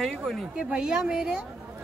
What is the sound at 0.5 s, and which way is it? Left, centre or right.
Speech, centre.